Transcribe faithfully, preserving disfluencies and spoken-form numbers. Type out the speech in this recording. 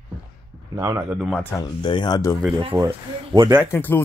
No, I'm not gonna do my talent today. I'll do a video for it. Well, that concludes.